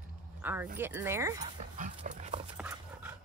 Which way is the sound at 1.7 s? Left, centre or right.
Right.